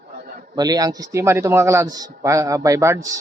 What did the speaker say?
Bali ang sistema dito mga kalads, by barge.